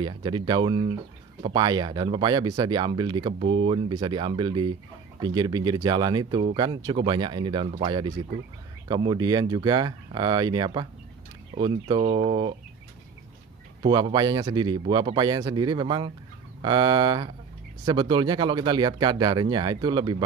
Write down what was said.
Ya. Jadi daun pepaya. Daun pepaya bisa diambil di kebun, bisa diambil di pinggir-pinggir jalan itu kan cukup banyak ini daun pepaya di situ. Kemudian juga ini apa? Untuk buah pepayanya sendiri. Buah pepayanya sendiri memang sebetulnya kalau kita lihat kadarnya itu lebih